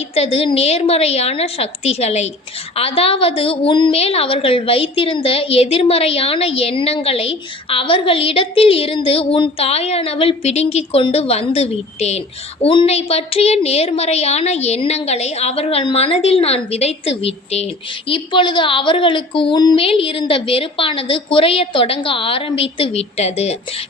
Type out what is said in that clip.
வைத்தது நேர்மறையான சக்திகளை. அதாவது உன்மேல் அவர்கள் வைத்திருந்த எதிர்மறையான எண்ணங்களை அவர்களிடத்தில் இருந்து உன் தாயானவள் பிடுங்கிக் கொண்டு வந்து விட்டேன். உன்னை பற்றிய நேர்மறையான எண்ணங்களை அவர்கள் மனதில் நான் விதைத்து விட்டேன். இப்பொழுது அவர்களுக்கு உன்மேல் இருந்த வெறுப்பானது குறைய தொடங்க ஆரம்பித்து விட்டது.